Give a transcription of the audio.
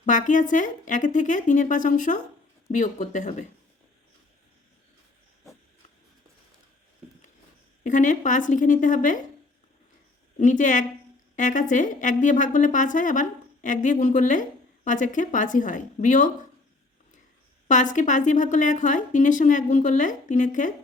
বাকি আছে 1 থেকে 3-এর 5 অংশ বিয়োগ করতে হবে। এখানে 5 লিখে নিতে হবে, নিচে 1 আছে, 1 দিয়ে ভাগ করলে 5 হয়, আবার 1 দিয়ে গুণ করলে 5 একে 5ই হয়। বিয়োগ 5কে 5 দিয়ে ভাগ করলে 1 হয়, 3-এর সঙ্গে 1 গুণ করলে 3 একে।